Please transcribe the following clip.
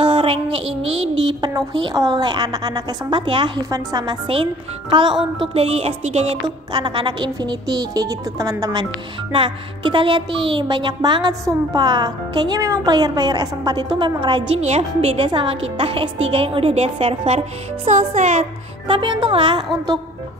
Ranknya ini dipenuhi oleh anak-anak S4 ya, Heaven sama Saint. Kalau untuk dari S3-nya itu anak-anak Infinity kayak gitu teman-teman. Nah, kita lihat nih, banyak banget sumpah. Kayaknya memang player-player S4 itu memang rajin ya, beda sama kita S3 yang udah dead server. So sad. Tapi untunglah untuk